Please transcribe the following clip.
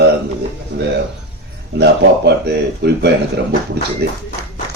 இருந்தது. அந்த அப்பா பாட்டு குறிப்பாக எனக்கு ரொம்ப பிடிச்சது.